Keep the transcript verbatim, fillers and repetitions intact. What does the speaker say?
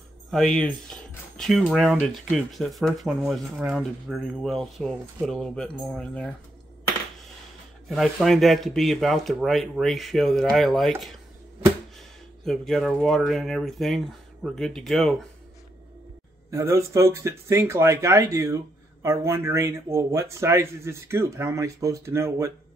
I used two rounded scoops. That first one wasn't rounded very well, so I'll put a little bit more in there. And I find that to be about the right ratio that I like. So we've got our water in and everything. We're good to go. Now those folks that think like I do are wondering, well, what size is this scoop? How am I supposed to know what